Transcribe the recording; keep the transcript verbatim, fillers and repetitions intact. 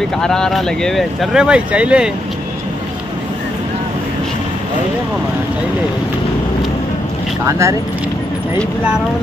कारा आरा लगे हुए चल रहे भाई, चले चले मामा चले। कांदा रे। नहीं पिला रहा हूँ।